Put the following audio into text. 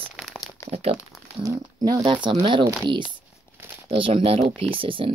Like a, no, that's a metal piece. Those are metal pieces in